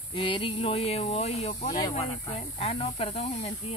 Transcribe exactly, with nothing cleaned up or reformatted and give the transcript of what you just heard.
Eric lo llevó y yo por ahí me di cuenta. Ah, no, perdón, mentira.